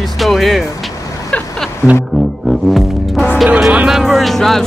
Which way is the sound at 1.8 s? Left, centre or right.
Left.